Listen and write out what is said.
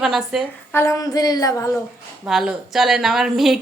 আছে? আলহামদুলিল্লাহ ভালো। ভালো। চলেন আমার মেয়ে।